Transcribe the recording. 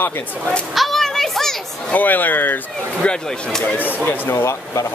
Hopkins. Oh, Oilers! Oilers. Oilers. Congratulations, guys. You guys know a lot about a